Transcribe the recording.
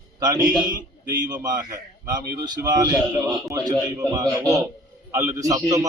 தனி தெய்வமாக நாம் ஏதோ சிவாலயத்தில் போச்ச தெய்வமாகவோ அல்லது சப்த.